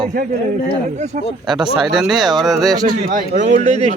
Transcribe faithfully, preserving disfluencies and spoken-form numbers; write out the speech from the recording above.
একটা সাইডে নিয়ে ওরা রেস্ট।